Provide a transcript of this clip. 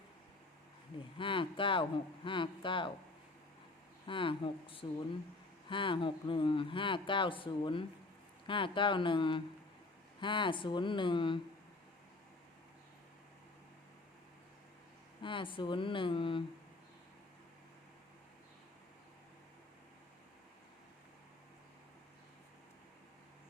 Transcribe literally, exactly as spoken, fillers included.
ห้าเก้าหกห้าเก้า ห้าหกศูนย์ห้าหกหนึ่งห้าเก้าศูนย์ ห้าเก้าหนึ่ง ห้าศูนย์หนึ่ง ห้าศูนย์หนึ่ง